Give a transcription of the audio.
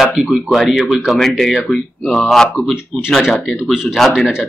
आपकी कोई क्वेरी है, कोई कमेंट है या कोई आपको कुछ पूछना चाहते हैं तो कोई सुझाव देना चाहते